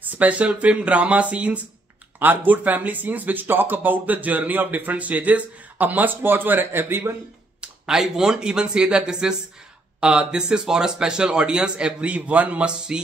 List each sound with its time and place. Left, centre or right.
0.0 s speech: right
7.6 s speech: centre